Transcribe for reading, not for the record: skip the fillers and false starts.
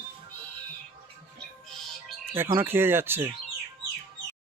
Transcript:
এখনো খেয়ে যাচ্ছে।